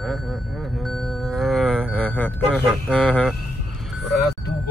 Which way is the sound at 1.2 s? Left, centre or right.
Centre.